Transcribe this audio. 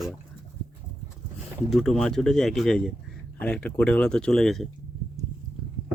দুটো মাছ উঠেছে একই সাইজে, আর একটা কোটে তো চলে গেছে।